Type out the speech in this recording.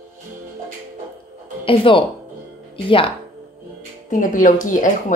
Εδώ για την επιλογή έχουμε.